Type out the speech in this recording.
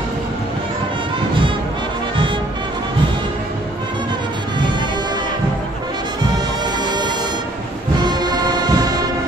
(no speech)